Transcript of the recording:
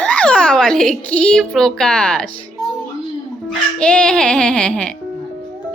বাবালে কি প্রকাশ! এ হ্যাঁ হ্যাঁ হ্যাঁ হ্যাঁ।